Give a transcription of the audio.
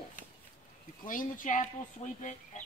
You clean the chapel, sweep it.